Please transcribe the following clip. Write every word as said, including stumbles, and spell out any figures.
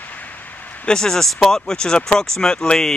This is a spot which is approximately